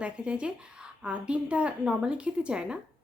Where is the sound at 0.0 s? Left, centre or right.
Right.